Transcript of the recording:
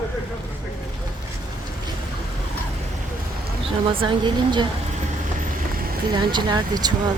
Ramazan gelince dilenciler de çoğalıyor.